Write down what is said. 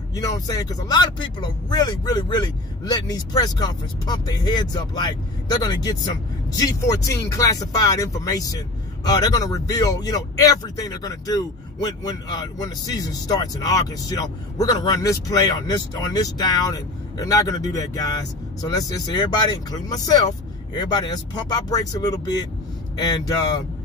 You know what I'm saying? Because a lot of people are really, really, really letting these press conferences pump their heads up like they're going to get some G14 classified information. They're going to reveal, you know, everything they're going to do when the season starts in August. You know, we're going to run this play on this down, and they're not going to do that, guys. So let's just everybody, including myself, everybody, let's pump our brakes a little bit and